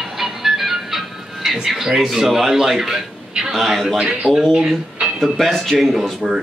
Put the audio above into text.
It's crazy. So I like old. The best jingles were